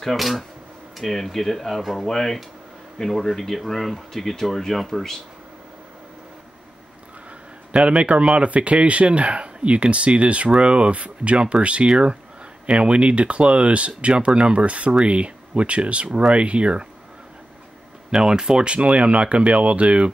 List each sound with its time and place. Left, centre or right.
0.0 s speech: centre
2.0 s speech: centre
7.7 s speech: right
18.1 s speech: centre